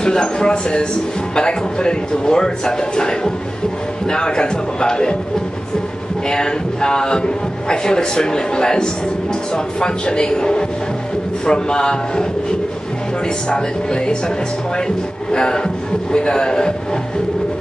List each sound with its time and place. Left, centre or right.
0.0 s a man's voice: centre
6.2 s a man's voice: centre
15.3 s a man's voice: left